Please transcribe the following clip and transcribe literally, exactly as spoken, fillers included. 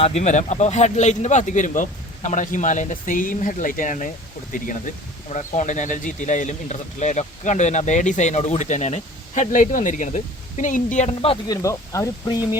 ആദ്യം വരാം. അപ്പോൾ ഹെഡ്ലൈറ്റിന്റെ ഭാഗത്തേക്ക് വരുമ്പോൾ നമ്മുടെ ഹിമാലയന്റെ സെയിം ഹെഡ്ലൈറ്റ് തന്നെയാണ് കൊടുത്തിരിക്കുന്നത്. നമ്മുടെ കോണ്ടിനെന്റൽ ജി ടിയിലായാലും ഇന്റർസെപ്റ്ററിലായാലും ഒക്കെ കണ്ടുവരുന്ന അതേ ഡിസൈനോട് കൂടി തന്നെയാണ് ഹെഡ്ലൈറ്റ് വന്നിരിക്കുന്നത്. പിന്നെ ഇൻഡിക്കേറ്ററിന്റെ ഭാഗത്തേക്ക് വരുമ്പോൾ ആ ഒരു പ്രീമിയം.